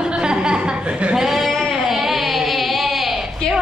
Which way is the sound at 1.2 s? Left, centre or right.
Centre.